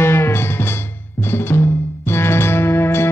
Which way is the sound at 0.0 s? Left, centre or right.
Left.